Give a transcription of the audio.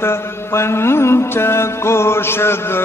ಪಂಚಕೋಶಗಳು.